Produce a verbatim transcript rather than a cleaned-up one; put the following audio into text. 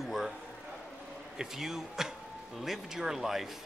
Were, if you lived your life.